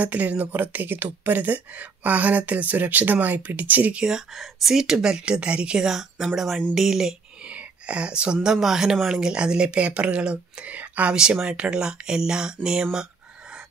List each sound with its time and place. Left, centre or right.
0.0 s speech: right
4.4 s a woman's voice: centre; by 11.1 s right
11.1 s a woman's voice: centre